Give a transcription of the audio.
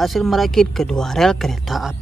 Berhasil merakit kedua rel kereta api.